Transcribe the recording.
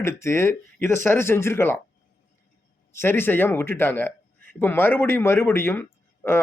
எடுத்து இதை சரி செஞ்சிருக்கலாம். சரி செய்யாமல் விட்டுட்டாங்க. இப்போ மறுபடியும் மறுபடியும்.